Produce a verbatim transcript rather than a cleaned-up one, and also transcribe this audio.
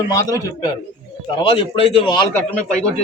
మాత్రమే చెప్పారు. తర్వాత ఎప్పుడైతే వాళ్ళ కట్టమే పైకి వచ్చే.